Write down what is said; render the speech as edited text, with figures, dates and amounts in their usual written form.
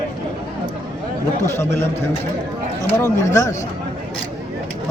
મોટું સંમેલન થયું છે. અમારો નિર્ધાર છે.